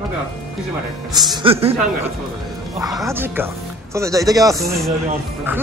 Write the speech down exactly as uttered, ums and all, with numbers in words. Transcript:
カフェはくじまでやってます。くじはんがラストオーダー。マジか。そうですね、じゃあいただきます。いただきます。